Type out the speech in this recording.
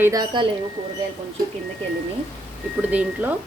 దాకా లేవు కూరగాయలు, కొంచెం కిందకి వెళ్ళినాయి. ఇప్పుడు దీంట్లో